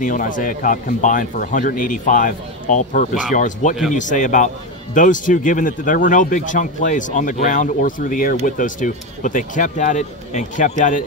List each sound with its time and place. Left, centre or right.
0.0 s speech: left